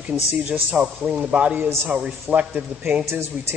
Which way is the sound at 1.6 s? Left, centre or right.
Right.